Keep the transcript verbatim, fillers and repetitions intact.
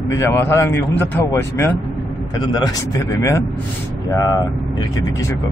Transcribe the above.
근데 이제 아마 사장님 혼자 타고 가시면 대전 내려가실 때 되면 야, 이렇게 느끼실 겁니다.